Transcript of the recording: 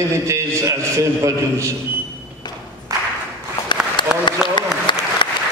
Activities as film producer. Also,